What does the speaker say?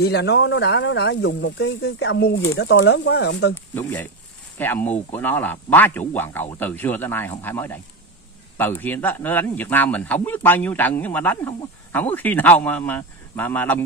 Vậy là nó đã dùng một cái âm mưu gì đó to lớn quá rồi ông Tư. Đúng vậy. Cái âm mưu của nó là bá chủ hoàn cầu từ xưa tới nay, không phải mới đây. Từ khi đó nó đánh Việt Nam mình không biết bao nhiêu trận, nhưng mà đánh không có khi nào mà đồng.